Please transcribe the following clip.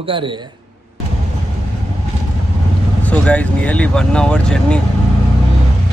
So guys, nearly 1 hour journey.